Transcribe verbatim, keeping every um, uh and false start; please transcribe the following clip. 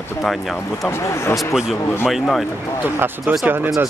Питання або там розподіл майна і так. Тобто А судова тяганина.